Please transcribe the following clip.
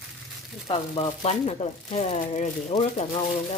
Phần bột bánh nè các bạn, dẻo rất là ngon luôn các.